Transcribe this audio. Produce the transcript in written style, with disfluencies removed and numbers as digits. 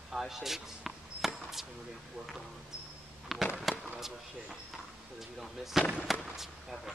High shakes, and we're going to work on more level shake so that we don't miss it ever.